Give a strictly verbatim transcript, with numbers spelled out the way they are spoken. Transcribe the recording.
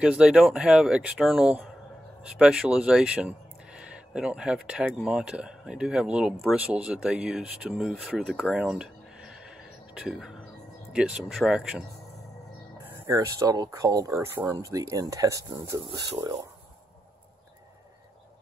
Because they don't have external specialization. They don't have tagmata. They do have little bristles that they use to move through the ground to get some traction. Aristotle called earthworms the intestines of the soil.